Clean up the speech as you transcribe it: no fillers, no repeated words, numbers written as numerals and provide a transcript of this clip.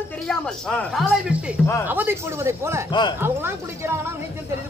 தெரியாமல் காலை விட்டு அவதிப்படுவதை போல அவங்க எல்லாம் குளிக்கிறாங்கன்னா நீச்சல் தெரியுது.